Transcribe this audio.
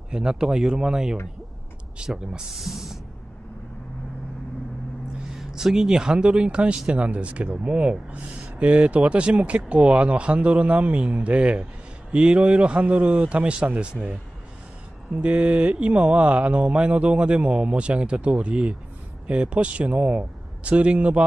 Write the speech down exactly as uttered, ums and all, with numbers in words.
ナットが緩まないようにしております。次にハンドルに関してなんですけども、えーと、私も結構あのハンドル難民で、いろいろハンドル試したんですね。で、今はあの前の動画でも申し上げた通り、えー、ポッシュのツーリングバ